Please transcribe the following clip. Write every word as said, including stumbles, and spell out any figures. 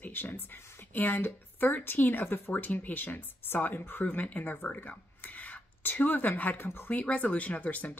Patients, and thirteen of the fourteen patients saw improvement in their vertigo. Two of them had complete resolution of their symptoms.